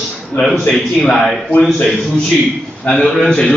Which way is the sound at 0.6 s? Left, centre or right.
Centre.